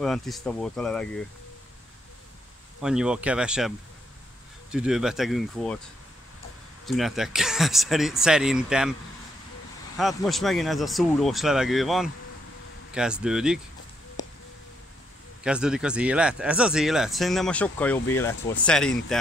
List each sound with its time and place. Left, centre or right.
0.0 s speech: centre
2.8 s speech: centre
6.9 s speech: centre
9.9 s speech: centre
14.2 s a sound: centre
15.4 s speech: centre